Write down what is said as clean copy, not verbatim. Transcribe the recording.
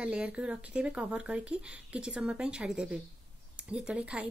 Layer କରି ରଖିଦେବେ, cover କରିକି କିଛି ସମୟ ପାଇଁ ଛାଡ଼ିଦେବେ। ଯେତେବେଳେ ଖାଇବେ।